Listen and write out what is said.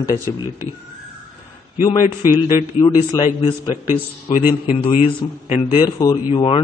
Untouchability. You might feel that you dislike this practice within Hinduism and therefore you want